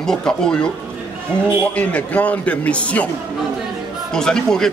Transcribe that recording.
Mboka oyo pour une grande mission. Tozali.